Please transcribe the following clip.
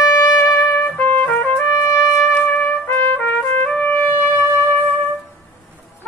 (no speech)